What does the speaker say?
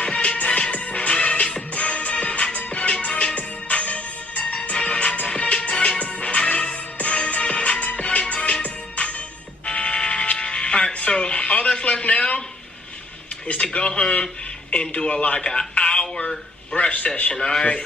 All right, so all that's left now is to go home and do like an hour brush session, all right?